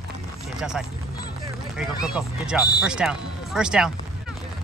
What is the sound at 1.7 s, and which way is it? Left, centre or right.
Speech, centre.